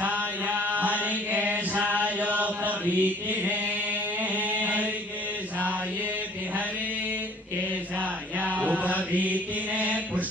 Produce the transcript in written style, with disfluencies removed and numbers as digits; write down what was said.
हरिकेशायोपवीतिने हरिकेशायेति हरिकेशाय उपवीतिने।